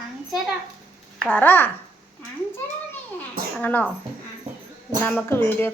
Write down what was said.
പറ. ആണോ? നമുക്ക് വീഡിയോ.